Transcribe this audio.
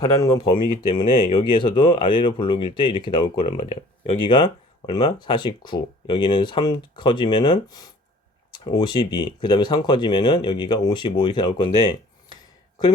하라는 건 범위이기 때문에 여기에서도 아래로 볼록일 때 이렇게 나올 거란 말이야. 여기가 얼마? 49. 여기는 3 커지면은 52. 그 다음에 3 커지면은 여기가 55 이렇게 나올 건데.